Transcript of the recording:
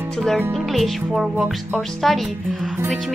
to learn English for work or study, which